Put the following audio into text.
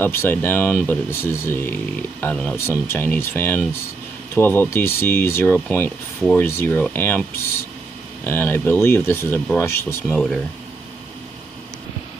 Upside down, but this is a, I don't know, some Chinese fans. 12 volt DC, 0.40 amps, and I believe this is a brushless motor.